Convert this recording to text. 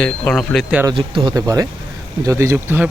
কর্ণফুলী 13 যুক্ত হতে পারে। যদি যুক্ত হয়।